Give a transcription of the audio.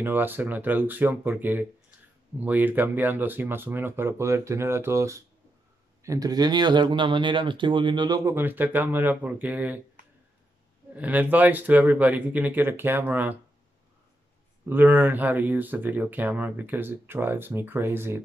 No va a ser una traducción porque voy a ir cambiando así más o menos para poder tener a todos entretenidos de alguna manera. Me estoy volviendo loco con esta cámara porque, an advice to everybody, if you're going to get a camera, learn how to use the video camera because it drives me crazy.